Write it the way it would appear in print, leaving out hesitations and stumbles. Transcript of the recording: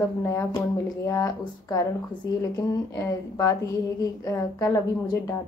नया फ़ोन मिल गया उस कारण खुशी है। लेकिन बात ये है कि कल अभी मुझे डांट।